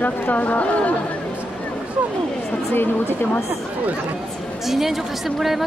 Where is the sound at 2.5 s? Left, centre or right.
Left.